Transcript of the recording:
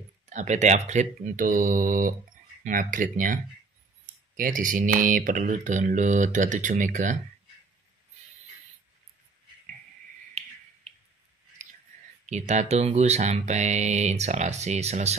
Apt upgrade untuk mengupgrade-nya. Oke, di sini perlu download 27 MB. Kita tunggu sampai instalasi selesai.